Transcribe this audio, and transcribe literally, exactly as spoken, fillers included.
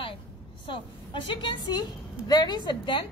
So as you can see, there is a dent.